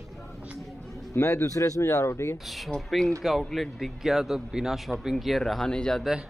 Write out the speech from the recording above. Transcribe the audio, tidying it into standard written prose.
मैं दूसरे इसमें जा रहा हूँ, ठीक है। शॉपिंग का आउटलेट दिख गया तो बिना शॉपिंग किए रहा नहीं जाता है।